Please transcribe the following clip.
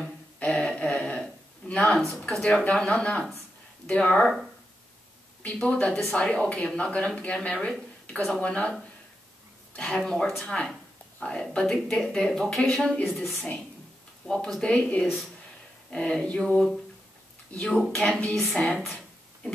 Nuns, because they are not nuns. There are people that decided, okay, I'm not going to get married because I want to have more time. But the vocation is the same. Opus Dei is you can be sent.